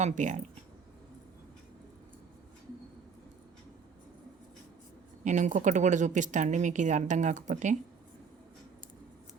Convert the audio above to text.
పంపించాలి. నేను ఇంకొకటి కూడా చూపిస్తాను అండి, మీకు ఇది అర్థం కాకపోతే.